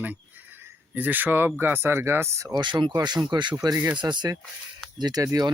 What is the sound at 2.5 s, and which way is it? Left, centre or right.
Speech, right.